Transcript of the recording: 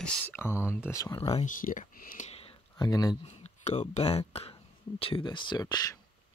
On this one right here. I'm gonna go back to the search.